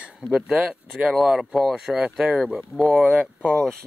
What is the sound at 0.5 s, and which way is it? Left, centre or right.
Speech, centre.